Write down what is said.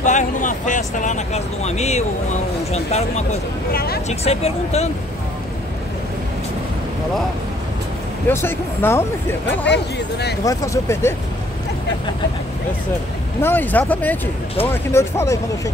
Bairro, numa festa lá na casa de um amigo, um jantar, alguma coisa. Tinha que sair perguntando. Vai lá. Eu sei como. Não, meu filho, vai lá. Perdido, né? Não vai fazer eu perder? É sério. Não, exatamente. Então é que nem eu te falei quando eu cheguei.